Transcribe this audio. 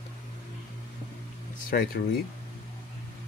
Let's try to read.